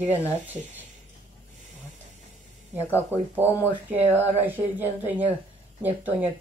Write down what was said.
12. Вот. Никакой помощи араселдензэ никто не.